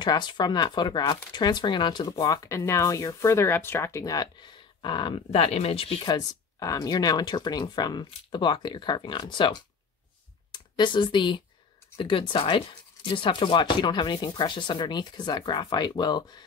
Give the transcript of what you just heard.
Contrast from that photograph, transferring it onto the block, and now you're further abstracting that image because you're now interpreting from the block that you're carving on. So this is the good side. You just have to watch you don't have anything precious underneath because that graphite will